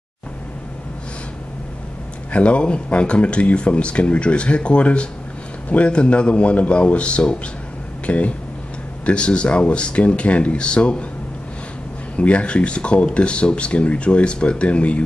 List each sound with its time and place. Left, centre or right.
2.3 s speech: left
12.2 s speech: left